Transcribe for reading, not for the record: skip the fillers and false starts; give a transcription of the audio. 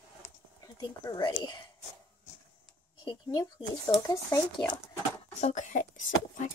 I think we're ready. Okay, can you please focus? Thank you. Okay, so what